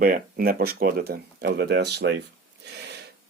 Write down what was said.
Не пошкодити ЛВДС шлейф.